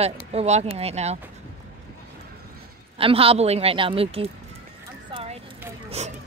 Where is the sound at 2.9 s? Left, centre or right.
Right.